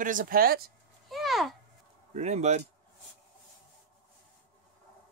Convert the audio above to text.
It as a pet? Yeah. Put it in, bud.